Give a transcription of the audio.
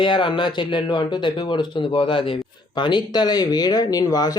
అన్నా చెల్లెళ్ళు అంటూ దెప్పి పొడుస్తుంది గోదాదేవి. పనిత్తలై వీడ నిన్ వాస.